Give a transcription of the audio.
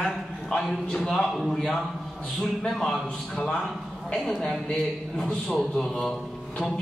Ayrımcılığa uğrayan, zulme maruz kalan en önemli nüfus olduğunu,